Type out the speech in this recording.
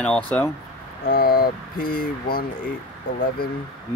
And also? P1811.